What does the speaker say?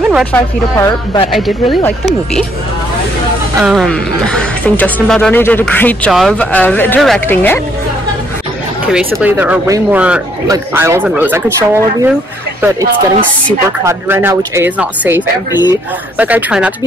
Haven't read 5 Feet Apart, but I did really like the movie. I think Justin Baldoni did a great job of directing it. Okay, basically there are way more like aisles and rows I could show all of you, but it's getting super crowded right now, which A is not safe, and B, like I try not to be